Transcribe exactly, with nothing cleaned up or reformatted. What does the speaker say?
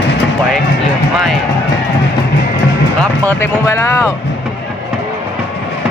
ไหวหรือไม่ ครับเปิดเต็มมุมไปแล้ว